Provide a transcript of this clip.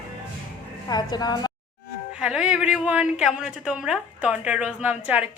আচ্ছা না। Hello everyone, কেমন আছো তোমরা? তন্টার রোজ নাম চার।